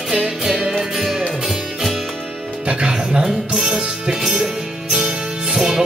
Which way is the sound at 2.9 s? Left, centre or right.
Centre.